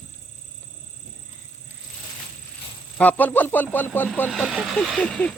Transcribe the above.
हा, पल पल पल पल पल पल पल.